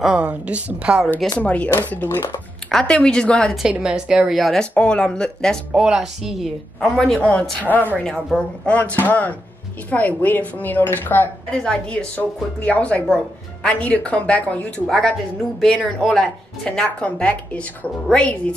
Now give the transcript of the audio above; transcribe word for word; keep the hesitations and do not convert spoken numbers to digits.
Uh, this is some powder. Get somebody else to do it. I think we just gonna have to take the mascara, y'all. That's all I'm look. That's all I see here. I'm running on time right now, bro. On time. He's probably waiting for me and all this crap. I got this idea so quickly. I was like, bro, I need to come back on YouTube. I got this new banner and all that. To not come back is crazy.